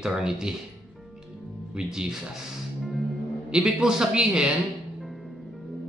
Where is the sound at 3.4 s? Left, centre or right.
Centre.